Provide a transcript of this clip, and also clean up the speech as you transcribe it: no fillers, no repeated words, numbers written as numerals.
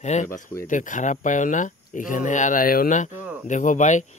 হ্যাঁ, তে খারাপ পায়ও না, এখানে আর আয়ও না। দেখো ভাই।